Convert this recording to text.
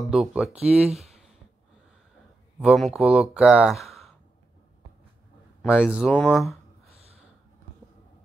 Dupla aqui. Vamos colocar mais uma.